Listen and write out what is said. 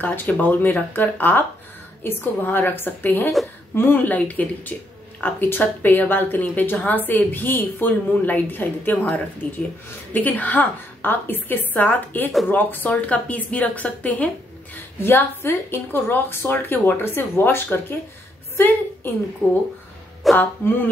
कांच के बाउल में रखकर आप इसको वहां रख सकते हैं मून लाइट के नीचे, आपकी छत पे या बालकनी पे, जहां से भी full moon light दिखाई देती है वहां रख दीजिए। लेकिन हाँ, आप इसके साथ एक रॉक सॉल्ट का पीस भी रख सकते हैं, या फिर इनको रॉक सॉल्ट के वाटर से वॉश करके फिर इनको आप मून